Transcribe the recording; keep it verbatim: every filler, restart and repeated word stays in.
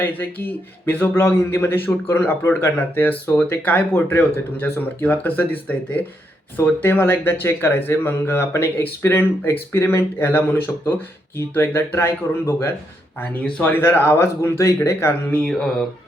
करायचं की मी जो ब्लॉग हिंदीमध्ये शूट करून अपलोड करणार ते, सो ते काय पोर्ट्रे होते तुमच्यासमोर किंवा कसं दिसतंय ते, सो ते मला एकदा चेक करायचं आहे. मग आपण एक एक्सपिरिमेंट एक्सपेरिमेंट याला म्हणू शकतो की तो एकदा ट्राय करून बघूयात. आणि सॉरी, जर आवाज घुमतो इकडे, कारण मी अं,